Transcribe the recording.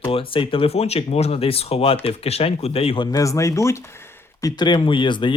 То цей телефончик можна десь сховати в кишеньку, де його не знайдуть. Підтримує, здається.